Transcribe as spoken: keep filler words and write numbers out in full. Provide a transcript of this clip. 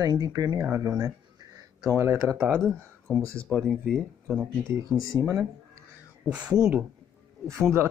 Ainda impermeável, né? Então ela é tratada, como vocês podem ver, que eu não pintei aqui em cima, né? O fundo, o fundo dela.